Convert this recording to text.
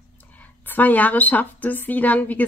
2 Jahre schaffte sie dann, wie